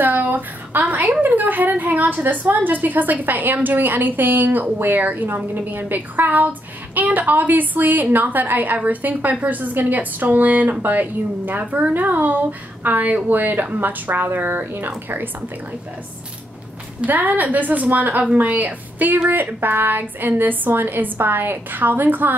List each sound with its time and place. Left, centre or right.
0.0 s a sound: right
1.2 s a woman's voice: right
17.0 s a woman's voice: right